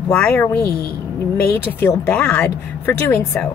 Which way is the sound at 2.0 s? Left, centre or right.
Left.